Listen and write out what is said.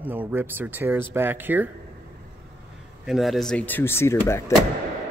No rips or tears back here. And that is a two-seater back there.